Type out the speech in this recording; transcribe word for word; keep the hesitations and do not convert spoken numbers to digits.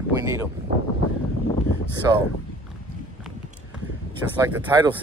We need them. So, just like the title says,